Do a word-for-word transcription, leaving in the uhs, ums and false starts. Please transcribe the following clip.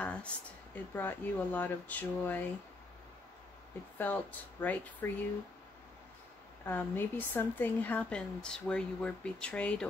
It brought you a lot of joy. It felt right for you. Um, maybe something happened where you were betrayed.